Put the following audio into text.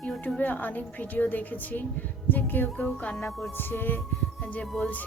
ইউটিউবে অনেক ভিডিও দেখেছি যে কেউ কেউ কান্না করছে, যে বলছে।